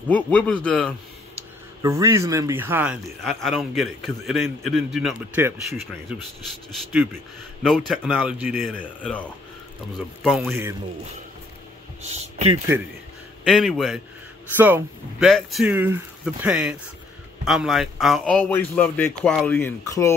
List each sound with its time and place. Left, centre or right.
0.1 s a man's voice: centre
1.8 s a man's voice: centre
12.1 s speech: right
13.4 s a man's voice: centre